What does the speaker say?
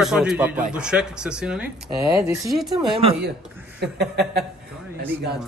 Junto, papai. Do cheque que você assina ali? É, desse jeito mesmo aí, ó. Então é isso, tá ligado.